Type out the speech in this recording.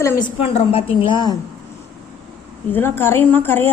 Miss பண்ணுறோம் பார்த்தீங்களா? இதெல்லாம் கரையுமா கரையா?